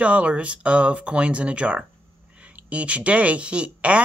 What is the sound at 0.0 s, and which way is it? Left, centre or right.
Speech, centre.